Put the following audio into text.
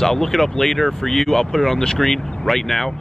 I'll look it up later for you. I'll put it on the screen right now.